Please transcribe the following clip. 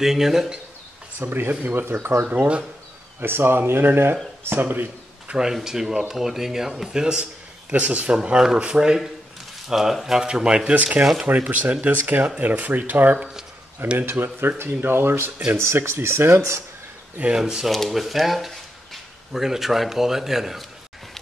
Ding in it. Somebody hit me with their car door. I saw on the internet somebody trying to pull a ding out with this. This is from Harbor Freight. After my discount, 20% discount and a free tarp, I'm into it $13.60. And so with that, we're going to try and pull that dent out.